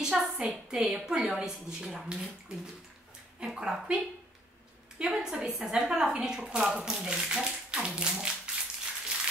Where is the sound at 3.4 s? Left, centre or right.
Centre.